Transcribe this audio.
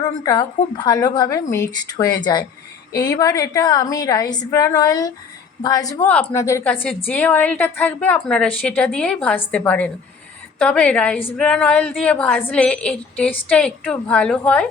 খুব ভালোভাবে মিক্সড হয়ে যায়। এইবার এটা আমি rice bran oil ভাজবো। আপনাদের কাছে যে অয়েলটা থাকবে আপনারা সেটা দিয়েই ভাজতে পারেন, তবে rice bran oil দিয়ে ভাজলে এর টেস্টটা একটু ভালো হয়।